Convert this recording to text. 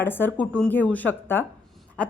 जाडसर कुटून घेऊ शकता.